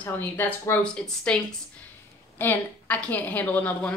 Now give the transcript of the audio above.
Telling you, that's gross. It stinks. And I can't handle another one.